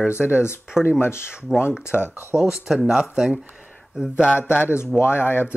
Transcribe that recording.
It has pretty much shrunk to close to nothing. That is why I have